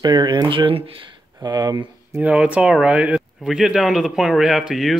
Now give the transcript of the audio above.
Spare engine. You know, it's all right. If we get down to the point where we have to use